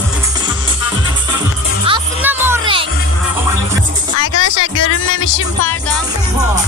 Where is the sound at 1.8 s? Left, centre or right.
Centre.